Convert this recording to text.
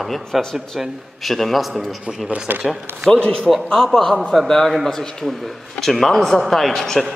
Vers 17. W 17 już później wersecie. Sollte ich vor Abraham verbergen, was ich tun will? Czy mam zataić przed